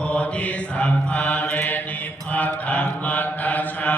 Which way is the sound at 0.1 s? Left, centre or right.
Centre.